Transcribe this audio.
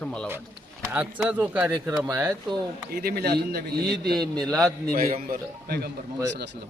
मला वाटतं. आजचा जो कार्यक्रम आहे तो ईद ए मिलाद निमित्त.